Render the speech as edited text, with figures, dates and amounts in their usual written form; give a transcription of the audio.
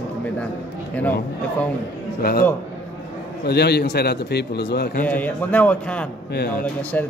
To me that, you know, if only. Well, you know, you can say that to people as well, can't you? Yeah. Well, now I can. You know, like I said.